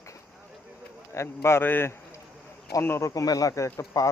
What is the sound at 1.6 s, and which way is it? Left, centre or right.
Speech, left.